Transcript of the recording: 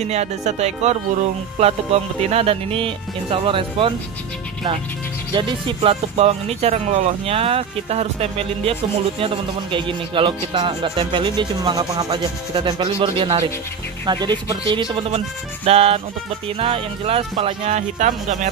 Ini ada satu ekor burung pelatuk bawang betina dan ini insya Allah respon. Nah, jadi si pelatuk bawang ini cara ngelolohnya kita harus tempelin dia ke mulutnya teman-teman kayak gini. Kalau kita nggak tempelin dia cuma mangap-mangap aja. Kita tempelin baru dia narik. Nah, jadi seperti ini teman-teman. Dan untuk betina yang jelas palanya hitam, nggak merah.